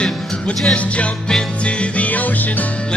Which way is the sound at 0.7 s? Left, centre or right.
Left.